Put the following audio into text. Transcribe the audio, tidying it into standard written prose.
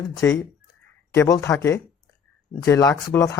যেই কেবল থাকে, যে লাক্সগুলো।